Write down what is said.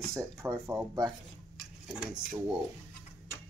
Set profile back against the wall.